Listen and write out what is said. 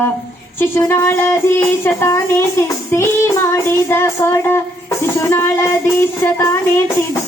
ಶಿಶುನಾಳಧೀಶ ತಾನೇ ಸಿದ್ಧಿ ಮಾಡಿದ ಕೊಡ, ಶಿಶುನಾಳಧೀಶ ತಾನೇ ಸಿದ್ಧಿ.